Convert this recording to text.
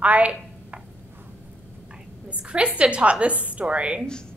Miss Krista taught this story.